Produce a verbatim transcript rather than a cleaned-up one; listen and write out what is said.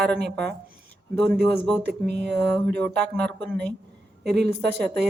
कारण आहे पहा, दोन दिवस बहुतेक मी व्हिडिओ टाकणार पण नाही. रील्स तशा तर.